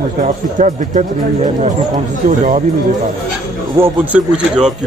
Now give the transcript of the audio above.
आपकी क्या दिक्कत रही है नेशनल कॉन्फ्रेंस की, वो जवाब ही नहीं दे पा रहे। वो आप उनसे पूछिए जवाब की।